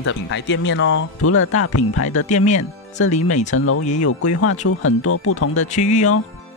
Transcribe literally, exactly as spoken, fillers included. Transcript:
的品牌店面哦。除了大品牌的店面，这里每层楼也有规划出很多不同的区域哦。